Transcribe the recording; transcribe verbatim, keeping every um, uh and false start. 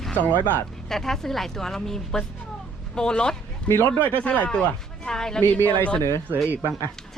สองร้อย บาท แต่ถ้าซื้อหลายตัวเรามีเปอร์โปรลด มีลดด้วยถ้าซื้อหลายตัว ใช่แล้ว มีมีอะไร โปลด เสนอเสนออีกบ้างอ่ะ